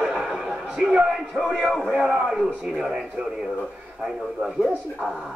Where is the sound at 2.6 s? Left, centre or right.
Centre.